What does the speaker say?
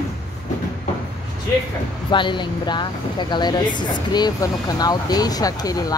Vale lembrar que a galera se inscreva no canal, deixa aquele like.